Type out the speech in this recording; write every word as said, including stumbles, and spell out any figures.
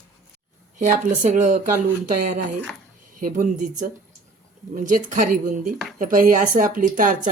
हे आपलं सगळं कालवून तयार आहे. हे बुंदीचं म्हणजेच खारी बुंदी. हे पाहिजे असं आपली तार.